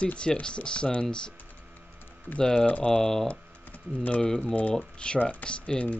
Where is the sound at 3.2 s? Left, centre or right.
Left.